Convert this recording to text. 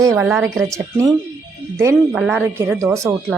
வல்லாரைக்கீரை சட்னி, தென் வல்லாரைக்கீரை தோசை ஊற்றலாம்.